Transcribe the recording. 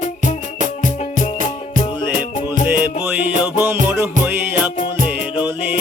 ফুলে ফুলে বইয় ভ্রমর হইয়া ফুলের।